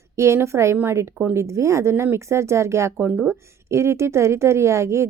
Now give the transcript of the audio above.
ಏನು ಫ್ರೈ ಮಾಡಿ ಇಟ್ಕೊಂಡಿದ್ವಿ ಅದನ್ನು ಮಿಕ್ಸರ್ ಜಾರ್ಗೆ ಹಾಕ್ಕೊಂಡು ಈ ರೀತಿ ತರಿ ತರಿಯಾಗಿ.